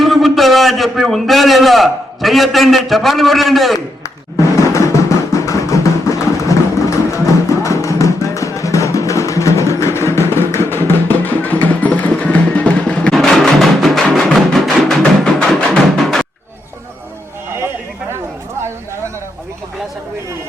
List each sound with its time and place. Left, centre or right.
0.0 s a man's voice: centre
4.7 s music: left; by 13.1 s centre
13.1 s music: centre